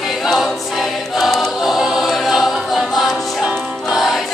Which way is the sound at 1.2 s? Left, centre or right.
Centre.